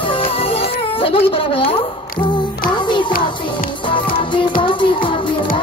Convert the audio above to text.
제목이 뭐라고요? Poppy, Poppy, Poppy, Poppy, Poppy.